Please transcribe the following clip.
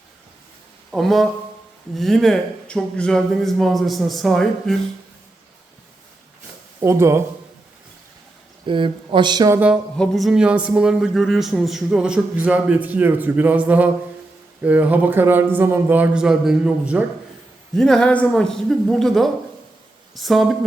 Ama yine çok güzel deniz manzarasına sahip bir oda. Aşağıda havuzun yansımalarını da görüyorsunuz şurada. O da çok güzel bir etki yaratıyor. Biraz daha hava karardığı zaman daha güzel belli olacak. Yine her zamanki gibi burada da sabit.